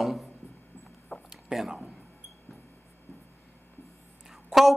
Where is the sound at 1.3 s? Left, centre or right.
Centre.